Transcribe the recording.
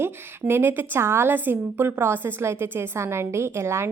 నేనైతే చాలా సింపుల్ ప్రాసెస్లో అయితే చేశానండి. ఎలాంటి